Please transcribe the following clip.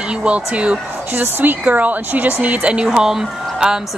You will too. She's a sweet girl and she just needs a new home. So